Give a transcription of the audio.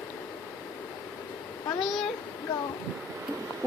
Mommy, go.